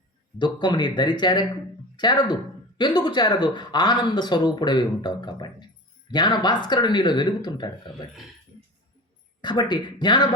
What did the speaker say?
దుఃఖం నీ దరి చేరదు. ఎందుకు చేరదు? ఆనంద స్వరూపుడవి ఉంటావు కాబట్టి, జ్ఞాన భాస్కరుడు నీలో వెలుగుతుంటాడు కాబట్టి. కాబట్టి జ్ఞాన.